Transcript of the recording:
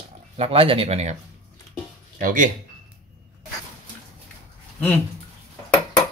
หลากหลายชนิดวันนี้ครับ โอเค